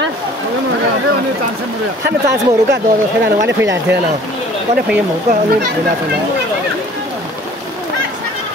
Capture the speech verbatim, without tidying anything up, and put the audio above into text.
खान chance मरु का दो फेना वाले फैला थिएन वाले फैले मौका अनि भेला।